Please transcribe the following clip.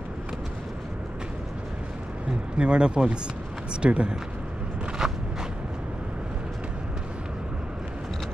Nevada Falls straight ahead.